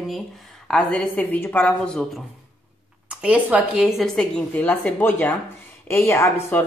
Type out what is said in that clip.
Venir a hacer este vídeo para vosotros. Isso aqui é o seguinte: la cebolla, ella absorbe.